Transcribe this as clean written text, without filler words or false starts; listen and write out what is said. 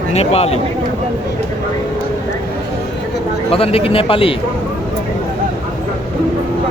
নেপালি। বাজান, এটা কি নেপালি?